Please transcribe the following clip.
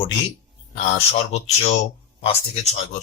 Body, সর্বোচ্চ 5 থেকে 6 বছর।